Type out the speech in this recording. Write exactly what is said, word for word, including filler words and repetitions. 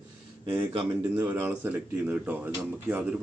കമൻറ്റിൽ നിന്ന് ഒരാളെ സെലക്ട് ചെയ്യുന്നത് കേട്ടോ. അത് നമുക്ക് യാതൊരു.